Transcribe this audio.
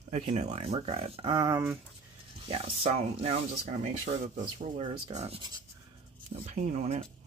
Okay, no line, we're good. Yeah, so now I'm just gonna make sure that this ruler has got no paint on it.